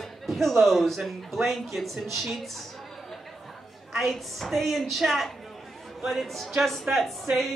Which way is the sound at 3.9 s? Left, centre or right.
Centre.